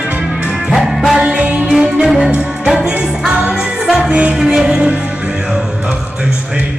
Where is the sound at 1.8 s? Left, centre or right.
Centre.